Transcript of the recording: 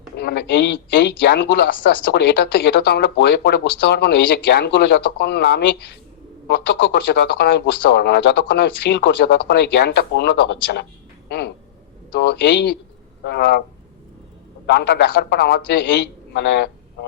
মানে এই এই জ্ঞানগুলো আস্তে আস্তে করে, এটা তো আমরা বইয়ে পড়ে বুঝতে পারবো না। এই যে জ্ঞানগুলো যতক্ষণ না আমি প্রত্যক্ষ করছি ততক্ষণ আমি বুঝতে পারবো না, যতক্ষণ আমি ফিল করছি ততক্ষণ এই জ্ঞানটা পূর্ণতা হচ্ছে না। তো এই গানটা দেখার পর আমার যে এই মানে